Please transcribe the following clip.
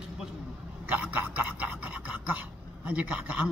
كح كح كح كح كح كح كح، هذه كح كح.